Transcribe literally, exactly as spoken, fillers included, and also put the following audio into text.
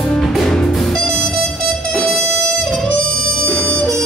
(no speech)